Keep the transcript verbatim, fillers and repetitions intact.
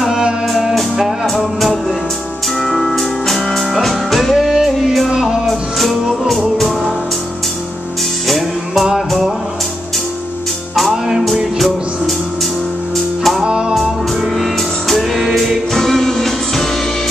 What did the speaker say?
I have nothing, but they are so wrong. In my heart, I'm rejoicing. How I wish they could see.